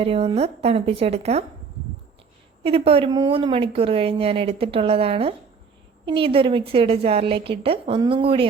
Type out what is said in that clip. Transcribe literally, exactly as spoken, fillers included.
ഒന്ന് തണുപ്പിച്ചെടുക്കാം. ഇതിപ്പോൾ ഒരു മൂന്ന് മണിക്കൂർ കഴിഞ്ഞ് ഞാൻ എടുത്തിട്ടുള്ളതാണ്. ഇനി ഇതൊരു മിക്സിയുടെ ജാറിലേക്കിട്ട് ഒന്നും കൂടി.